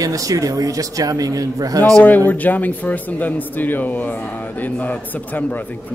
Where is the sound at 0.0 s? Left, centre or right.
Right.